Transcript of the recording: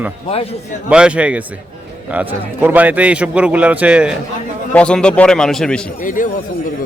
বয়স হয়ে গেছে। আচ্ছা, কোরবানিতে এইসব গরুগুলার হচ্ছে পছন্দ পড়ে মানুষের বেশি।